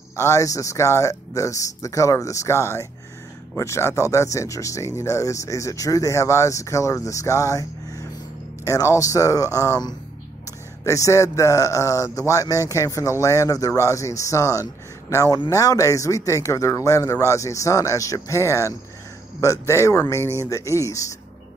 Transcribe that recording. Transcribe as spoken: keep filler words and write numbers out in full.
Eyes the sky, the, the color of the sky, which I thought that's interesting. You know, is, is it true they have eyes the color of the sky? And also, um, they said the, uh, the white man came from the land of the rising sun. Now, nowadays, we think of the land of the rising sun as Japan, but they were meaning the East.